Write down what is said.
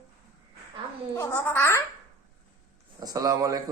আম্মু। আসসালামু আলাইকুম।